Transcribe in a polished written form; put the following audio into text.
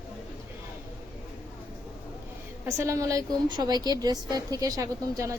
আসসালামু আলাইকুম সবাইকে, ড্রেস ফেয়ার থেকে স্বাগতম জানাচ্ছি।